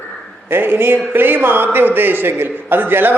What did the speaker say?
ഇനി ക്ലീം ആദ്യം ഉദ്ദേശിച്ചെങ്കിൽ അത് ജലം.